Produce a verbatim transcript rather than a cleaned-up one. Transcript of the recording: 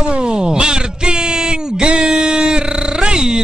Martín Guerreiro.